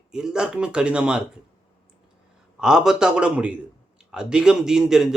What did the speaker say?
எல்லாருக்குமே கடினமாக இருக்குது, ஆபத்தாக கூட முடியுது. அதிகம் தீன் தெரிஞ்ச.